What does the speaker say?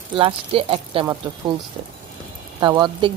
লাস্টে একটা মাত্র ফুলছে, তাও অর্ধেক।